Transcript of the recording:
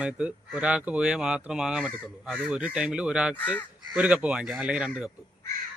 സമയത്ത് ഒരാൾക്ക് പോയേ മാത്രം വാങ്ങാൻ പറ്റത്തുള്ളൂ. അത് ഒരു ടൈമിൽ ഒരാൾക്ക് ഒരു കപ്പ് വാങ്ങിക്കാം, അല്ലെങ്കിൽ 2 കപ്പ്.